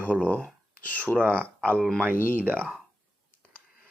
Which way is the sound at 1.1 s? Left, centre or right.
Right.